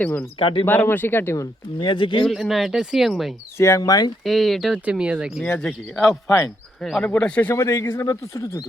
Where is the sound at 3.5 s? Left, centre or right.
Left.